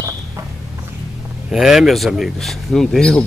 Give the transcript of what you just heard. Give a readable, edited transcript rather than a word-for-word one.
É, meus amigos, não deu.